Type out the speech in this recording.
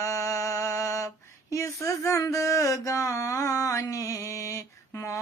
یُس زندگانی۔